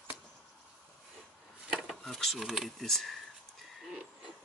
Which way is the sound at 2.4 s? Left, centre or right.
Centre.